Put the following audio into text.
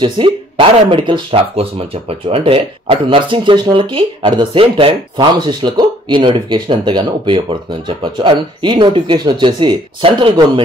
వచ్చేసి paramedical staff కోసం అని చెప్పొచ్చు. అంటే అటు నర్సింగ్ చేసిన వాళ్ళకి at the same time ఫార్మసిస్టులకు ఈ నోటిఫికేషన్ ఎంతగానో ఉపయోగపడుతుందని చెప్పొచ్చు. అండ్ ఈ నోటిఫికేషన్ వచ్చేసి సెంట్రల్ గవర్నమెంట్.